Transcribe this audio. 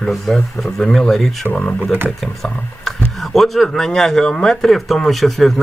плюс z, зрозуміла річ, що воно буде таким самим. Отже, знання геометрії, в тому числі.